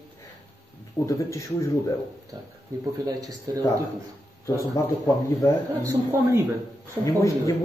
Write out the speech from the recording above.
Dowiedzcie się u źródeł. Tak, nie powielajcie stereotypów. Tak, które są bardzo kłamliwe. Tak, są kłamliwe. Nie